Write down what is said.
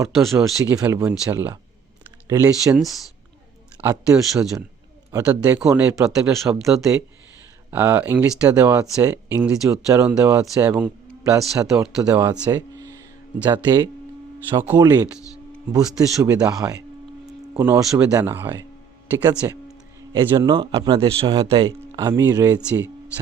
অর্থসহ শিখে ফেলবো ইনশাল্লাহ। রিলেশনস, আত্মীয় স্বজন। অর্থাৎ দেখুন, এই প্রত্যেকটা শব্দতে ইংলিশটা দেওয়া আছে, ইংরেজি উচ্চারণ দেওয়া আছে এবং প্লাস সাথে অর্থ দেওয়া আছে, যাতে সকলের বুঝতে সুবিধা হয়, কোনো অসুবিধা না হয়। ঠিক আছে? এজন্য আপনাদের সহায়তায় আমি রয়েছি।